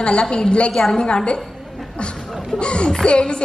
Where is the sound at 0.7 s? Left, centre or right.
Centre.